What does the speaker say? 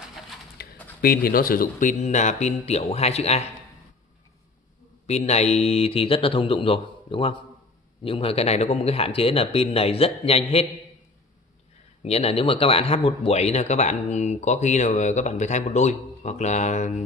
Pin thì nó sử dụng pin là pin tiểu 2 chữ A. Pin này thì rất là thông dụng rồi, đúng không? Nhưng mà cái này nó có một cái hạn chế là pin này rất nhanh hết. Nghĩa là nếu mà các bạn hát một buổi là các bạn có khi là các bạn phải thay một đôi, hoặc là.